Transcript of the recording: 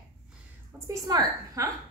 Let's be smart, huh?